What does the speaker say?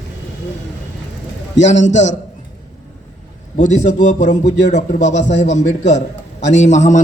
यानंतर बोधिसत्व परमपूज्य डॉक्टर बाबासाहेब आंबेडकर आणि महामानव.